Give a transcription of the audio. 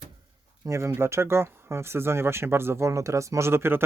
Nie wiem dlaczego. W sezonie właśnie bardzo wolno teraz. Może dopiero